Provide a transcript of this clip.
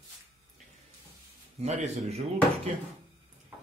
Нарезали желудочки.